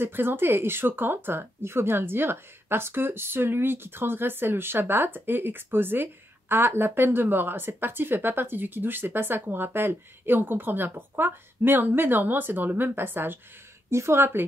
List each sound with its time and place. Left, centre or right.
0.0 s a woman's voice: right
13.8 s speech: right